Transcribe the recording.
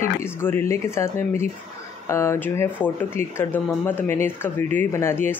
इस गोरिल्ले के साथ में मेरी जो है फ़ोटो क्लिक कर दो मम्मा, तो मैंने इसका वीडियो ही बना दिया।